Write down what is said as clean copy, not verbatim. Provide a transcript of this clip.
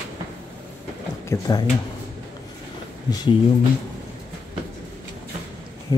Akyat tayo. Museum.